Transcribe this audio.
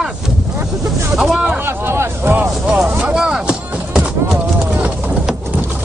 Awas. Awas. Awas.